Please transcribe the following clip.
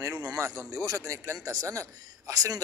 Uno más, donde vos ya tenés plantas sanas, hacer un